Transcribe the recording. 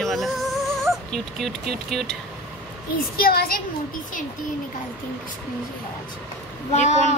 वाला cute cute cute cute. इसकी आवाज एक मोटी सी आंटी निकालती है कृष्ण की आवाज। ये कौन?